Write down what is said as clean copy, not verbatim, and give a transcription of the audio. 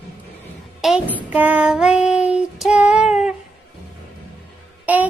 Excavator.